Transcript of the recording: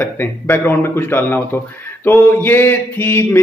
सकते हैं, बैकग्राउंड में कुछ डालना हो तो। ये थी।